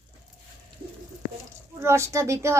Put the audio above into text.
রসটা দিতে হবে।